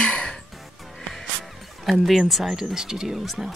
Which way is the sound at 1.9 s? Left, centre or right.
Centre.